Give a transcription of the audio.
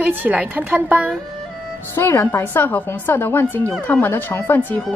一起来看看吧。虽然白色和红色的万金油，它们的成分几乎